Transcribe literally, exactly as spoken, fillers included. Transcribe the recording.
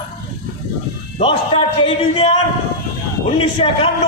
দশটা trade union উনিশশো একান্ন।